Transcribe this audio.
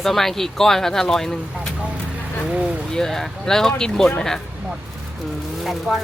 ประมาณกี่ก้อนคะถ้า100 8 ก้อน โอ้เยอะนะแล้วเขากินหมดไหมคะ หมด อืม 8 ก้อน.